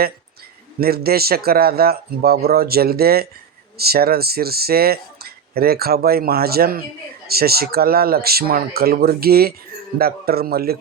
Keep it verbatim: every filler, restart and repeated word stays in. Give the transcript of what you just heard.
ನಿರ್ದೇಶಕರಾದ ಬಾಬುರಾವ್ ಜಲ್ದೆ, ಶರದ್ ಸಿರ್ಸೆ, ರೇಖಾಬಾಯಿ ಮಹಾಜನ್, ಶಶಿಕಲಾ ಲಕ್ಷ್ಮಣ್ ಕಲಬುರ್ಗಿ, ಡಾಕ್ಟರ್ ಮಲ್ಲಿಕ್.